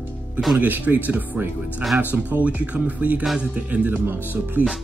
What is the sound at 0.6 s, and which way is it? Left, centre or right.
Speech, right.